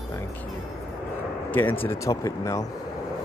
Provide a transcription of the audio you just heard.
Thank you. Get into the topic now.